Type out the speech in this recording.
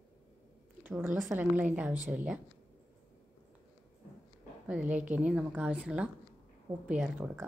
ചൂടുള്ള സ്ഥലങ്ങളിൽ അതിന്റെ ആവശ്യമില്ല. അപ്പോൾ ഇതിലേക്ക് ഇനി നമുക്ക് ആവശ്യമുള്ള ഉപ്പ് ചേർത്ത് കൊടുക്കാം.